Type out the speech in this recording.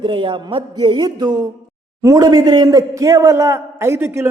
ಮಧ್ಯೆ ಇದ್ದು, ಮೂಡಬಿದ್ರೆಯಿಂದ ಕೇವಲ 5 ಕಿಲೋಮೀಟರ್.